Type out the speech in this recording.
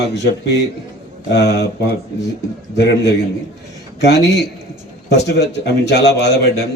మాకు చెప్పి జరగడం జరిగింది. కానీ first I mean చాలా బాధపడ్డాం.